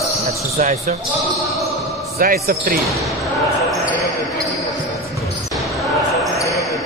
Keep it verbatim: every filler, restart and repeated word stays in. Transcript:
Дальше Зайцев. Зайцев три.